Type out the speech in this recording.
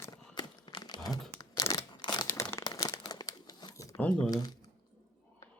Bak. Allora.